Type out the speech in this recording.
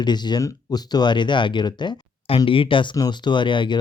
Decision ಉಸ್ತುವಾರಿದೇ ಆಗಿರುತ್ತೆ. And ಈ ಟಾಸ್ಕ್ನ ಉಸ್ತುವಾರಿ ಆಗಿರೋ.